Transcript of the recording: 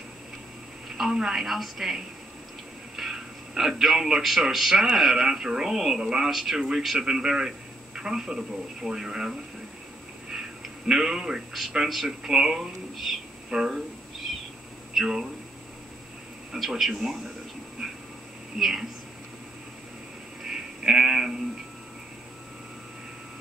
All right, I'll stay. Now, don't look so sad. After all, the last 2 weeks have been very profitable for you, haven't they? New, expensive clothes, furs, jewelry. That's what you wanted, isn't it? Yes. And